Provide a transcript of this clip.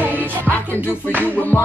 I can do for you what